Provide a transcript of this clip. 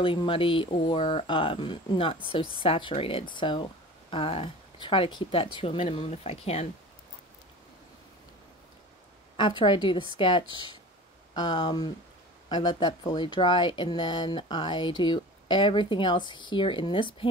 Muddy or not so saturated, so I try to keep that to a minimum if I can. After I do the sketch, I let that fully dry, and then I do everything else here in this